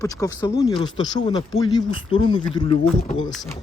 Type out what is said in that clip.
Кнопочка в салоні розташована по ліву сторону від рульового колеса.